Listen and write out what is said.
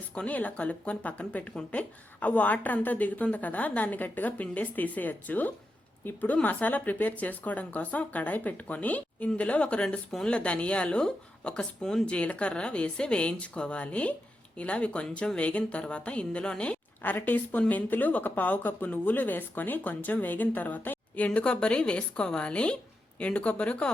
వేసుకొని ఇలా కలుపుకొని పక్కన పెట్టుకుంటే ఆ వాటర్ అంతా దిగుతుంది కదా, దాన్ని గట్టిగా పిండేసి తీసేయచ్చు. ఇప్పుడు మసాలా ప్రిపేర్ చేసుకోవడం కోసం కడాయి పెట్టుకొని ఇందులో ఒక 2 స్పూన్ల ధనియాలు, ఒక స్పూన్ జీలకర్ర వేసి వేయించుకోవాలి. ఇలా అవి కొంచెం వేగిన తర్వాత ఇందులోనే అర టీ స్పూన్ మెంతులు, ఒక పావు కప్పు నువ్వులు వేసుకొని కొంచెం వేగిన తర్వాత ఎండు కొబ్బరి వేసుకోవాలి. ఎండు కొబ్బరి ఒక